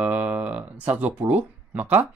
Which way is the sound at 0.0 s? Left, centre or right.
Centre.